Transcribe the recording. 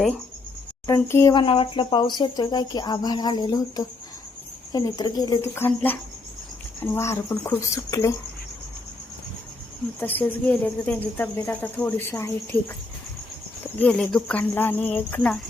कारण की मला वाटलं पाऊस येतोय काय की, आभाळ आलेलं होतं. त्यांनी तर गेले दुकानला आणि वारं पण खूप सुटले. तसेच गेले तर त्यांची तब्येत आता थोडीशी आहे ठीक, तर गेले दुकानला. आणि एक ना.